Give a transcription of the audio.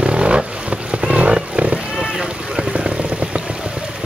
Toch niet allemaal tevreden.